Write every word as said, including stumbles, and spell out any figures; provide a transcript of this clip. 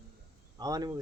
ಅವ ನಿಮ್ಗೆ.